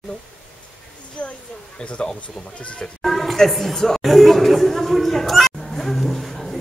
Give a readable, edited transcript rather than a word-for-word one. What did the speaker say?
Jetzt hat er Augen zugemacht. Das ist der Es sieht so.